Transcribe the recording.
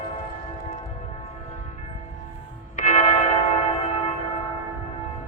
(no speech)